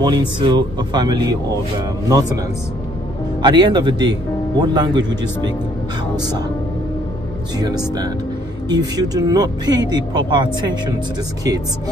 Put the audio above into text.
Born into a family of Northerners. At the end of the day, what language would you speak? Hausa. Do you understand? If you do not pay the proper attention to these kids,